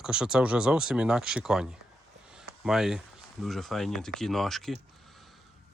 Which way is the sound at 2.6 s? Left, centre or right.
Centre.